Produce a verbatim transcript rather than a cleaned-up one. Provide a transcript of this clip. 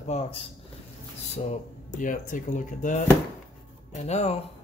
Box. So yeah, take a look at that. And now